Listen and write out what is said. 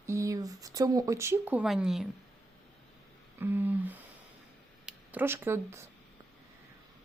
І в цьому очікуванні трошки от.